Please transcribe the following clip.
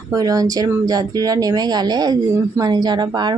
ওই লঞ্চের যাত্রীরা নেমে গেলে, মানে যারা পার।